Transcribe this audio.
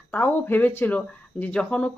তাও ভেবেছিল যে যখন ও